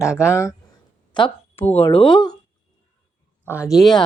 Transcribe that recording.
ತಪ್ಪುಗಳು ಆಗೇ.